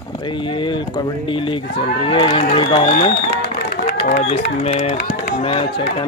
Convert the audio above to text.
भाई ये कबड्डी लीग चल रही है इंद्री गांव में और जिसमें मैच है, क्या।